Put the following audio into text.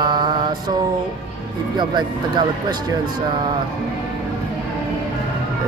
So if you have like Tagalog questions,